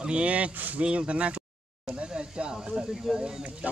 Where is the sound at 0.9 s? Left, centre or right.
Right.